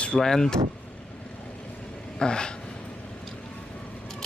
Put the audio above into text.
Rent.